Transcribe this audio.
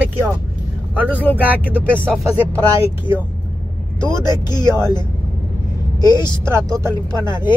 Aqui, ó. Olha os lugares aqui do pessoal fazer praia aqui, ó. Tudo aqui, olha. Esse trator tá limpando areia.